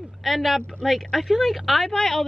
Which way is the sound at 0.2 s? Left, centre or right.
Centre.